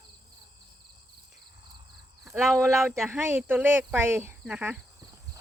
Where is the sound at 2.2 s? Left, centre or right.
Centre.